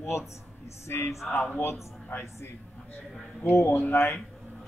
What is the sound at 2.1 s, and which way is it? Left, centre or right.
Speech, left.